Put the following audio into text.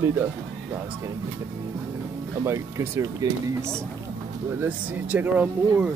No, I was kidding. I might consider getting these. But let's see, check around more.